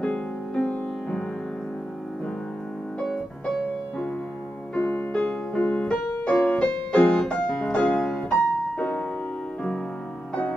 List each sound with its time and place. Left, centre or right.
0.6 s music: centre
4.7 s music: left